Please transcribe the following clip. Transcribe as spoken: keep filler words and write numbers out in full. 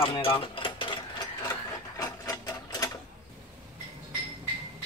Xong nha con.